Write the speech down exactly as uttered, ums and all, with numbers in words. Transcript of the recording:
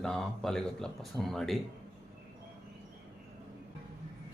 பள்ளிக்கூடத்தில் பசங்க முன்னாடி.